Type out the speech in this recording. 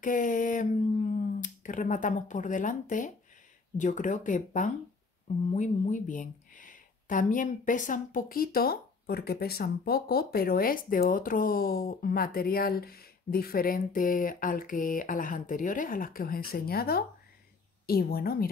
Que rematamos por delante, yo creo que van muy, muy bien. También pesan poquito, porque pesan poco, pero es de otro material diferente a las anteriores, a las que os he enseñado. Y bueno, mira.